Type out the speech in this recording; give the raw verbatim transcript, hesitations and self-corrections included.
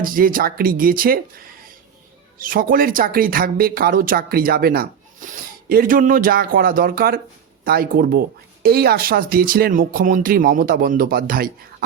যে চাকরি গিয়েছে সকলের চাকরি থাকবে, কারো চাকরি যাবে না। এর জন্য যা করা দরকার তাই করব, এই আশ্বাস দিয়েছিলেন মুখ্যমন্ত্রী মমতা বন্দ্যোপাধ্যায়।